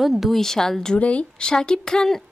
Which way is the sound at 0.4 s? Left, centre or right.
Centre.